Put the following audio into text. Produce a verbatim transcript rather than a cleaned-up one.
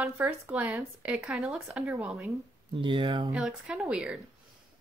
On first glance, it kind of looks underwhelming. Yeah. It looks kind of weird.